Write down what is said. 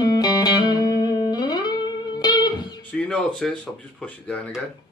So you notice, I'll just push it down again.